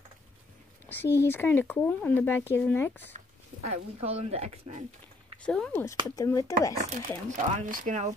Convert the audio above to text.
See, he's kind of cool. On the back he has an X. We call him the X-Men. So let's put them with the rest of him. So I'm just gonna open.